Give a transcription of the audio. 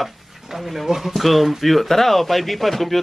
Ang ina mo. Compute. Tara, oh, 5v5 computer.